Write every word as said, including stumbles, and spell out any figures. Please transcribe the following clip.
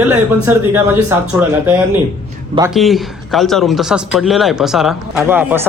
आहे, पण सर्दी काय माझी साथ सोडायला तयार नाही. बाकी कालचा रूम तसाच पडलेला आहे पसारा. आबा पसारा.